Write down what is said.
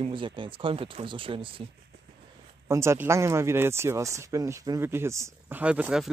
Die muss ich ja gleich ins Coinpad tun, so schön ist die. Und seit langem mal wieder jetzt hier was. Ich bin wirklich jetzt halbe, dreiviertel.